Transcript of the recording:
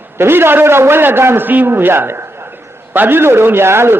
တပည့်တော်တို့တော့ ဝက်လက်ကမ်းမစီးဘူးဗျာတဲ့။ ဘာဖြစ်လို့တုံးဗျာလို့။